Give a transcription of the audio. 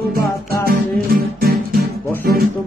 বাতাসে, বসন্ত।